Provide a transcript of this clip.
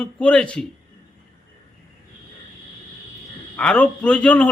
করেছি। আরও প্রয়োজন।